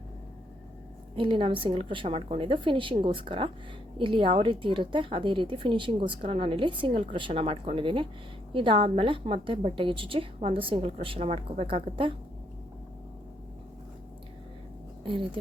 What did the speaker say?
ಇಲ್ಲಿ ನಾನು single crochet ಮಾಡ್ಕೊಂಡಿದ್ದು ಫಿನಿಶಿಂಗೋಸ್ಕರ. ಇಲ್ಲಿ ಯಾವ ರೀತಿ ಇರುತ್ತೆ ಅದೇ ರೀತಿ ಫಿನಿಶಿಂಗೋಸ್ಕರ ನಾನಿಲ್ಲಿ ಸಿಂಗಲ್ ಕ್ರೋಶನ ಮಾಡ್ಕೊಂಡಿದ್ದೀನಿ. ಇದಾದಮೇಲೆ ಮತ್ತೆ ಬಟ್ಟೆಗೆ ಚುಚ್ಚಿ ಒಂದು ಸಿಂಗಲ್ ಕ್ರೋಶನ ಮಾಡ್ಕೋಬೇಕಾಗುತ್ತೆ. ಈ ರೀತಿ.